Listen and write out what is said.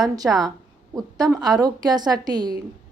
उत्तम आरोग्यासाठी.